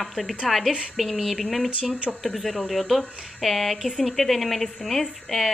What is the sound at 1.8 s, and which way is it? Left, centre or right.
Speech, right.